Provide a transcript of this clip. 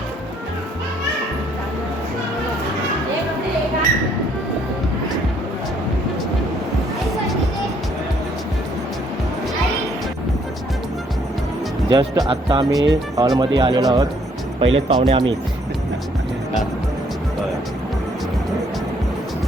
Just आत्ता आम्ही हॉलमध्ये आलेलो आहोत. पहिलेच पाहुणे आम्हीच. हा, बघा.